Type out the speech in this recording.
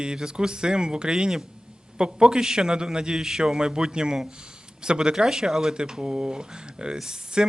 І в зв'язку з цим в Україні поки що, надію, що в майбутньому все буде краще, але, типу, з цим.